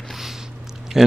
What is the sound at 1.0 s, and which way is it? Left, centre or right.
Speech, centre.